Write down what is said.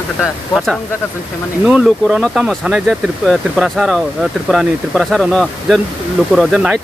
Kata. Acha. Kotor wngjak chwng khaimani. Nwng lukurokno tamo sanai je Tiprasa rok, Tripura ni Tiprasa rokno je lukurok je nai.